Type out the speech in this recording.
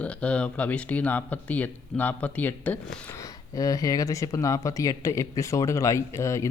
Flowers TV 48, ഏകദേശം ഇപ്പോൾ 48 എപ്പിസോഡുകളായി.